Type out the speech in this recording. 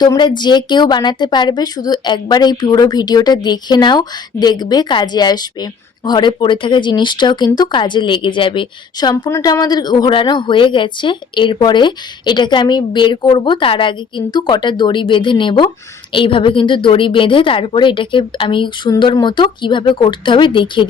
তোমরা যে কেউ বানাতে পারবে, শুধু একবার এই পুরো ভিডিওটা দেখে নাও, দেখবে কাজে আসবে। ঘরে পড়ে থাকা জিনিসটাও কিন্তু কাজে লেগে যাবে। সম্পূর্ণটা আমাদের ঘোরানো হয়ে গেছে। এরপরে এটাকে আমি বের করব, তার আগে কিন্তু কটা দড়ি বেঁধে নেব। এইভাবে কিন্তু দড়ি বেঁধে তারপরে এটাকে আমি সুন্দর মতো কিভাবে করতে হবে দেখিয়ে।